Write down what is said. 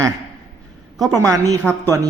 ก็ประมาณนี้ครับตัวนี้